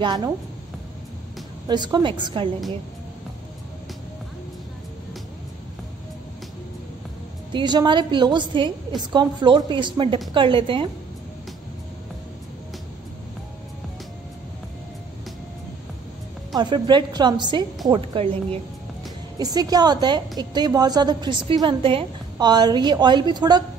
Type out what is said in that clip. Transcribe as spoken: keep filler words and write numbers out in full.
और इसको मिक्स कर लेंगे। तो ये जो हमारे पिलोज थे इसको हम फ्लोर पेस्ट में डिप कर लेते हैं। और फिर ब्रेड क्रम्ब से कोट कर लेंगे। इससे क्या होता है, एक तो ये बहुत ज़्यादा क्रिस्पी बनते हैं और ये ऑयल भी थोड़ा।